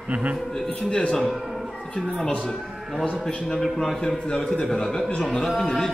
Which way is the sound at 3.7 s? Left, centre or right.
Centre.